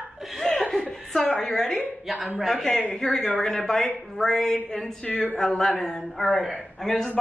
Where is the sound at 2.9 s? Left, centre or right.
Centre.